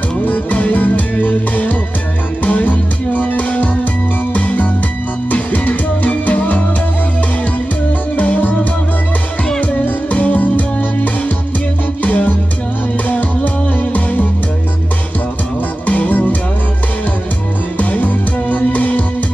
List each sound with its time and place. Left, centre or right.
0.3 s music: left
9.6 s music: left
15.9 s music: left
17.7 s music: left